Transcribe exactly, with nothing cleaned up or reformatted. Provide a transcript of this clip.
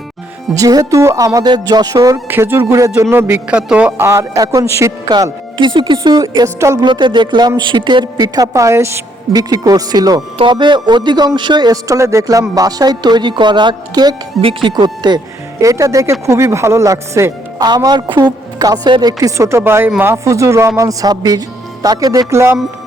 যেহেতু আমাদের যশোর খেজুর গুড়ের জন্য বিখ্যাত আর এখন শীতকাল, কিছু কিছু স্টলগুলোতে দেখলাম শীতের পিঠা পায়েস বিক্রি করছিল। তবে অধিকাংশ স্টলে দেখলাম বাসায় তৈরি করা কেক বিক্রি করতে। এটা দেখে খুবই ভালো লাগছে। আমার খুব কাছের একটি ছোট ভাই মাহফুজুর রহমান সাব্বির, তাকে দেখলাম।